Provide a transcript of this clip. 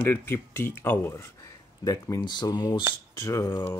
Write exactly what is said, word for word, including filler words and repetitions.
Fifty hour, that means almost uh,